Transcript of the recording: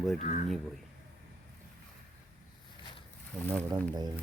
ഇടിഞ്ഞു പോയി. ഒന്നവിടെ ഉണ്ടായിരുന്നു.